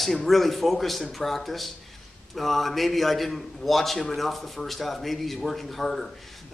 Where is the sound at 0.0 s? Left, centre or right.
Centre.